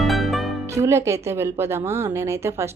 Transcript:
క్యూలోకి అయితే వెళ్ళిపోదామా? నేనైతే ఫస్ట్.